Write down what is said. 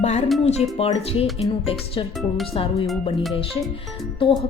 બહારનું જે પડ છે એનું ટેક્સચર થોડું સારું એવું બની રહેશે. તો.